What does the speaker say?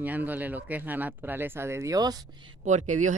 Enseñándole lo que es la naturaleza de Dios, porque Dios